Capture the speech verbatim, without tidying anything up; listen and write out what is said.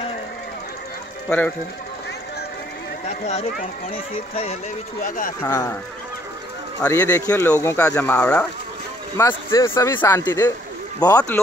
पर उठो। हाँ, और ये देखिए लोगों का जमावड़ा मस्त से, सभी शांति थे, बहुत लोग।